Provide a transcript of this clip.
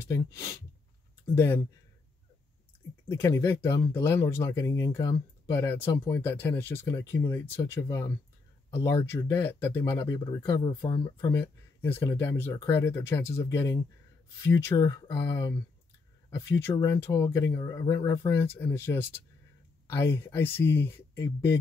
Thing, then they can't evict them. The landlord's not getting income, but at some point that tenant's just going to accumulate such of a larger debt that they might not be able to recover from it. And it's going to damage their credit, their chances of getting a future rental, getting a rent reference. And it's just, I see a big